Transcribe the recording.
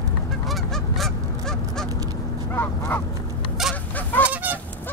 (no speech)